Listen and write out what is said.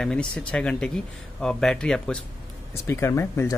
यानी 6 घंटे की बैटरी आपको इस स्पीकर में मिल जाती है।